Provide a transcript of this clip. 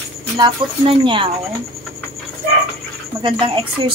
Lapot na niya, oh. Magandang exercise.